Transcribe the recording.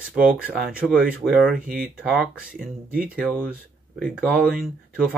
Spoke on Triple H, where he talks in details regarding 205.